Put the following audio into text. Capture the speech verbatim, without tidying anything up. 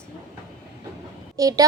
এটা।